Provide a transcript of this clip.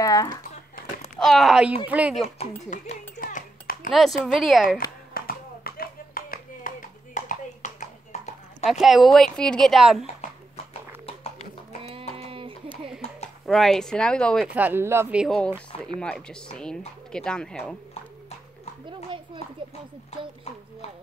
Yeah. Oh, you blew the opportunity. No, it's a video. Okay, we'll wait for you to get down. Right, so now we got to wait for that lovely horse that you might have just seen to get down the hill. I'm gonna wait for her to get past the junction as well.